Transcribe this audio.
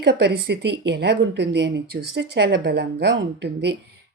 పరిస్థితి ఎలాగుంటుంది అని చూస్తే చాలా బలంగా ఉంటుంది.